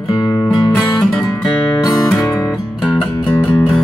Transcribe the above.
(no speech)